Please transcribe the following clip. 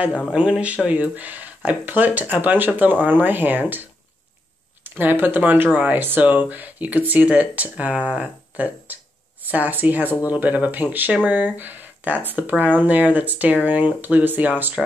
Them. I'm going to show you. I put a bunch of them on my hand. And I put them on dry, so you could see that that Sassy has a little bit of a pink shimmer. That's the brown there, that's Daring. Blue is the Austra,